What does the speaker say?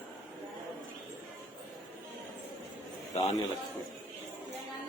Dhanyalakshmi.